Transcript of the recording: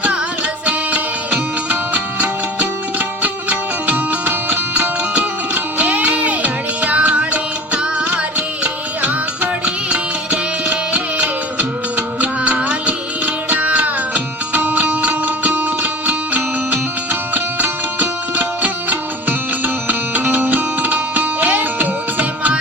ગાલ છે. એ અણિયાળી તારી આંખડી રે વાલીડા. એ તું છે.